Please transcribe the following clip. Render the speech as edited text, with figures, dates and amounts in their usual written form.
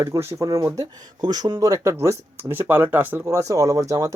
White gold শিফনের মধ্যে খুবই সুন্দর একটা ড্রেস। নিচে পার্লার টার্সেল করা আছে অল ওভার জামাতে।